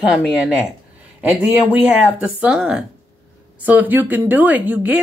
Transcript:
Come in at. And then we have the sun. So if you can do it, you get